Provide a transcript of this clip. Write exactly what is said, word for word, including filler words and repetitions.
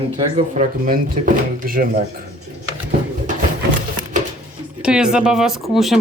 Tego fragmenty pielgrzymek. Tu jest zabawa z Kubusiem.